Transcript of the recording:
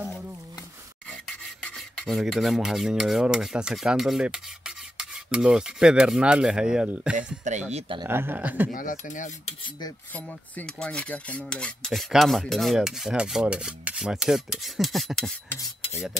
Bueno, aquí tenemos al niño de oro que está sacándole los pedernales ahí al... Estrellita le saca. Mala tenía de como 5 años ya que no le... Escamas tenía, esa pobre machete. Ya.